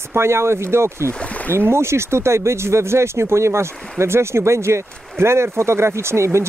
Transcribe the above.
Wspaniałe widoki i musisz tutaj być we wrześniu, ponieważ we wrześniu będzie plener fotograficzny i będzie.